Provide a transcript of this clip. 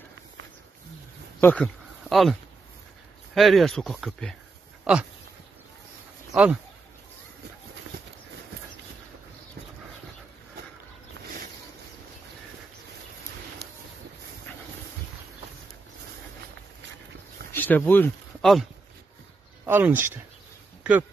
Bakın alın. Her yer sokak köpeği. Al. Alın. İşte buyurun alın. Alın işte. Köpek.